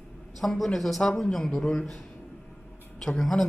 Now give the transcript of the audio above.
3분에서 4분 정도를 적용하는.